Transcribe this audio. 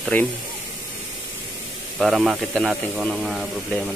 Trim para makita natin kung anong problema.